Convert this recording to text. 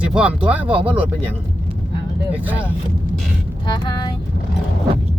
สิพร้อมตัวเว้ามาโหลดเป็นหยัง เริ่มเด้อ ถ้าให้